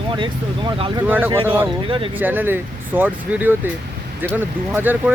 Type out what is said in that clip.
তোমার এক্স, তোমার গার্লফ্রেন্ড তুমি একটা কথা ভাবো, ঠিক আছে, চ্যানেলে শর্টস ভিডিওতে যেখানে 2000 করে।